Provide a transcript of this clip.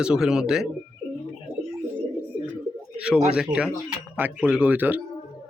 চোখের মধ্যে সবুজ একটা 8 পরের কবুতর।